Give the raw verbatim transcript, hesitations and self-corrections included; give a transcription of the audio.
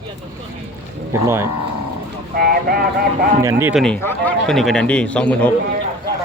เรียบร้อย เนียนดีตัวนี้ ตัวนี้ก็เนียนดีสองหมื่นหก